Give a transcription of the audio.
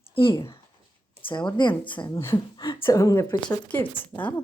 І це один, це вам не початківці. Да?